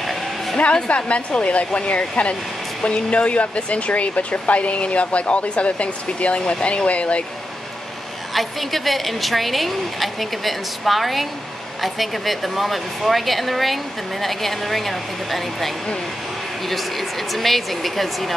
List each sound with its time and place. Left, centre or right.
0.0 s vehicle: centre
0.8 s speech: left
8.3 s a woman's voice: centre